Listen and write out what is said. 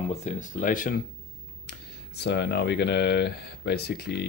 With the installation. So now we're going to basically